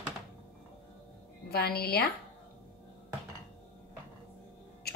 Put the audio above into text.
ቫኒልያ።